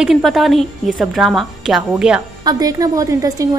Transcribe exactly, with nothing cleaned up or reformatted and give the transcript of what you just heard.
लेकिन पता नहीं ये सब ड्रामा क्या हो गया। अब देखना बहुत इंटरेस्टिंग।